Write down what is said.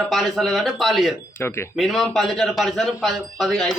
పాలు ఇస్తా, లేదంటే పాలు ఇయ్యదు. మినిమం 10 లీటర్ పాలు ఇస్తాను, 10 5.